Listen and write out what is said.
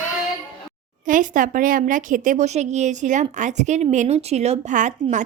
Guys, তারপরে আমরা খেতে বসে গিয়েছিলাম। আজকের মেনু ছিল ভাত, মাছ।